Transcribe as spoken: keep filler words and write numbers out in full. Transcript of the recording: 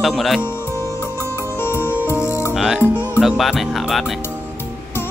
Tông ở đây. Đấy, nâng bát này, hạ bát này.